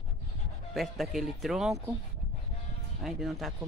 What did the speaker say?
Perto daquele tronco. Ainda não tá.